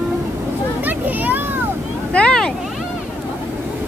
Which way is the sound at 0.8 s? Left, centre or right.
Right.